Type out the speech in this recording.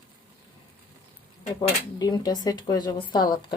এরপর ডিমটা সেট করে যাবো সালাদ।